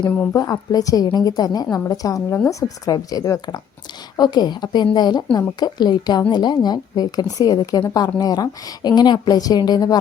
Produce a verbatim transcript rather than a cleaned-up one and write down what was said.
മുമ്പ് അപ്ലൈ ചെയ്യണമെങ്കിൽ തന്നെ നമ്മുടെ ചാനലൊന്ന് സബ്സ്ക്രൈബ് ചെയ്ത് വെക്കണം. ഓക്കെ, അപ്പോൾ എന്തായാലും നമുക്ക് ലേറ്റ് ആവുന്നില്ല. ഞാൻ വേക്കൻസി ഏതൊക്കെയാണെന്ന് പറഞ്ഞു തരാം, എങ്ങനെ അപ്ലൈ ചെയ്യേണ്ടതെന്ന്.